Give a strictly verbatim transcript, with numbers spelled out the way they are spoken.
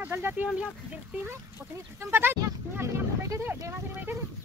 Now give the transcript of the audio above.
गल जाती है, हम यहाँ गिरती हैं उतनी। तुम पता है यहाँ यहाँ से हम बैठे थे, देवा से बैठे थे।